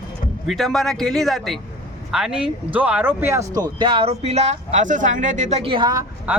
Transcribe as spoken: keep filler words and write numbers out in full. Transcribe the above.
विटंबना केली जाते आणि जो आरोपी असतो त्या आरोपीला असं सांगण्यात येतं की हा.